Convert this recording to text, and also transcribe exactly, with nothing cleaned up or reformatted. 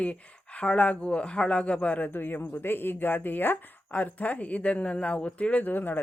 ಹಾಳಾಗುವ ಹಾಳಾಗಬಾರದು ಎಂಬುದೇ ಈ ಗಾದೆಯ ಅರ್ಥ. ಇದನ್ನು ನಾವು ತಿಳಿದು ನಡ.